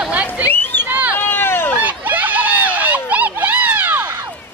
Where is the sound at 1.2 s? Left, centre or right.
Left.